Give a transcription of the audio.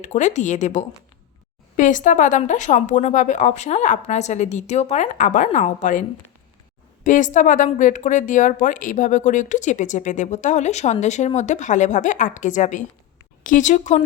করে দিয়ে দেব। পেস্তা বাদামটা সম্পূর্ণভাবে অপশনাল, আপনারা চাইলে দিতেও পারেন আবার নাও পারেন। পেস্তা বাদাম গ্রেট করে দেওয়ার পর এইভাবে করে একটু চেপে চেপে দেবো, তাহলে সন্দেশের মধ্যে ভালোভাবে আটকে যাবে। কিছুক্ষণ।